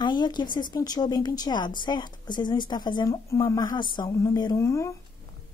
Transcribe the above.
Aí, aqui vocês penteou bem penteado, certo? Vocês vão estar fazendo uma amarração número 1.